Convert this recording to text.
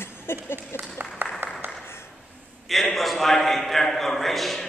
It was like a declaration.